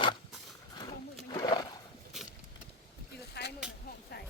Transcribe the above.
เอามือมันอยู่ ปีสุดท้ายมือห้องใส่